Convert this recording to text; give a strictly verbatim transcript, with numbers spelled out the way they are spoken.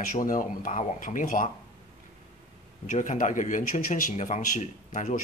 说呢，我们把它往旁边滑，你就会看到一个圆圈圈形的方式。那若